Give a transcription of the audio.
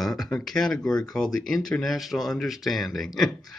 category called the International Understanding.